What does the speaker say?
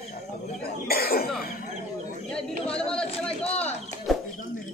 ভালো ভালো হচ্ছে ভাই।